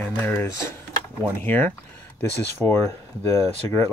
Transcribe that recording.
And there is one here. This is for the cigarette.